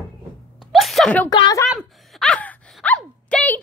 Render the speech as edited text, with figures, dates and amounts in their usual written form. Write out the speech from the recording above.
What's up, you guys? I'm